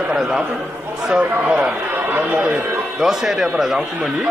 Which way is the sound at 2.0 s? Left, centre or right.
Right.